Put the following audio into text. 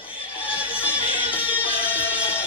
(no speech)